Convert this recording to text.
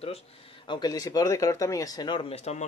Aunque el disipador de calor también es enorme, estamos